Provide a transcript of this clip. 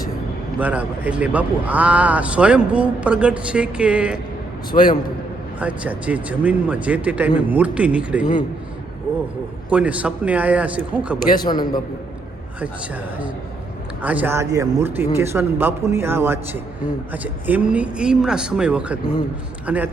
બરાબર. એટલે બાપુ, આ સ્વયંભૂ પ્રગટ છે કે? સ્વયંભૂ. અચ્છા, જે જમીનમાં જે તે ટાઈમે મૂર્તિ નીકળે. ઓહો, કોઈને સપને આયા છે, શું ખબર? કેશવાનંદ બાપુ. અચ્છા, આ જે આ મૂર્તિ કેશવાનંદ બાપુની આ વાત છે. અચ્છા, એમના સમય વખતમાં અને.